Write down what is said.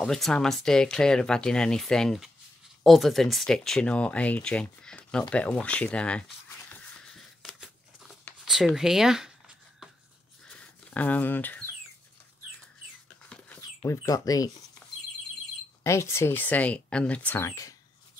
Of the time I stay clear of adding anything other than stitching or aging. A little bit of washi there. Two here. And we've got the ATC and the tag.